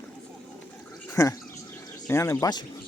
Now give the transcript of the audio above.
Хе, я не бачив.